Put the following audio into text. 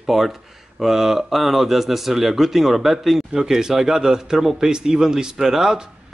Part. I don't know if that's necessarily a good thing or a bad thing. Okay, so I got the thermal paste evenly spread out.